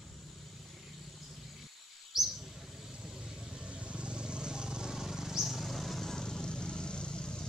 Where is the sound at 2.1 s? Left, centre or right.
Centre.